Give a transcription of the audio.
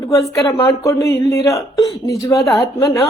ಗೋಸ್ಕರ ಮಾಡ್ಕೊಂಡು ಇಲ್ಲಿರೋ ನಿಜವಾದ ಆತ್ಮನ.